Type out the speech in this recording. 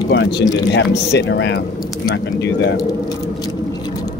Bunch and then have them sitting around. I'm not going to do that.